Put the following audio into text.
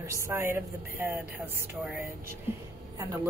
Side of the bed has storage and a